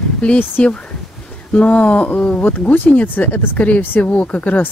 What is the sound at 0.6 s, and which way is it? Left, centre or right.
Speech, left.